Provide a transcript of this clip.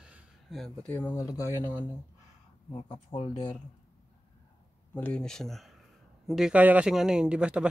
Ayan, pati yung mga lagayan ng ano, mga cup holder. Malinis na. Hindi kaya kasi ano, hindi basta-basta.